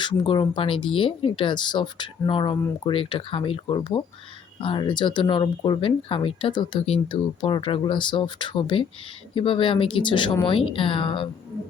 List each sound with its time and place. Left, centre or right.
0.0 s speech: centre